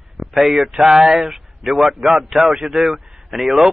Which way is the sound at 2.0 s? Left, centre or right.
Right.